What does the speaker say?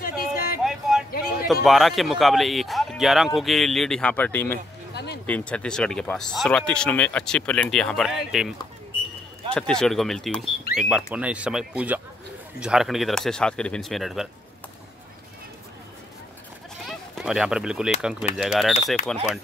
तो 12 के मुकाबले 1, 11 अंकों की लीड यहाँ पर टीम छत्तीसगढ़ के पास। शुरुआती क्षणों में अच्छी पेनल्टी यहाँ पर टीम छत्तीसगढ़ को मिलती हुई। एक बार पुनः इस समय पूजा झारखंड की तरफ से 7 के डिफेंस में रेड पर, और यहाँ पर बिल्कुल एक अंक मिल जाएगा। रेडर से 1 पॉइंट।